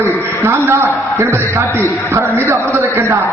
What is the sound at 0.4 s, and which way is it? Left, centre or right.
Speech, right.